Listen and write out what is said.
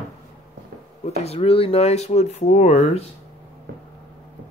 with these really nice wood floors.